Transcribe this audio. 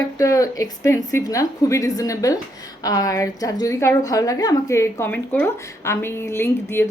একটা এক্সপেন্সিভ না, খুবই রিজনেবল। আর যদি কারো ভালো লাগে আমাকে কমেন্ট করো, আমি লিঙ্ক দিয়ে।